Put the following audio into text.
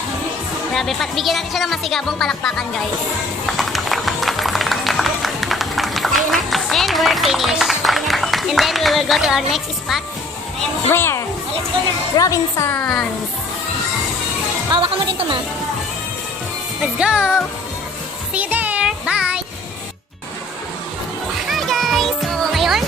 Grabe, bigyan natin siya ng masigabong palakpakan, guys. And we're finished. And then we will go to our next spot. Where? Let's go na. Robinsons. Hawakan mo din to, ma. Let's go! See you there! Bye! Hi, guys! So, ngayon,